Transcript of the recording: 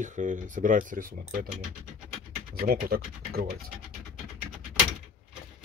Собирается рисунок, поэтому замок вот так открывается.